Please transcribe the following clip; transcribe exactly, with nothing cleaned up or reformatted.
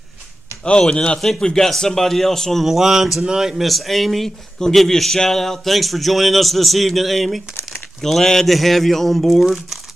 Oh, and then I think we've got somebody else on the line tonight, Miss Amy. Gonna give you a shout out. Thanks for joining us this evening, Amy. Glad to have you on board.